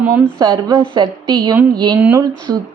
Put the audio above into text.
சர்வ சக்தியும் என்னுள்.